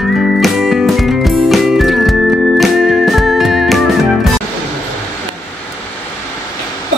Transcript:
(no speech)